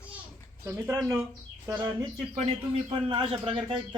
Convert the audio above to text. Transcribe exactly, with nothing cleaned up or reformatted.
तर मित्रांनो, तर निश्चितपणे तुम्ही पण अशा प्रकारे काही.